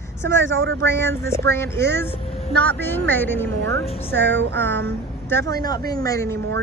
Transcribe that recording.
Some of those older brands, this brand is not being made anymore. So definitely not being made anymore.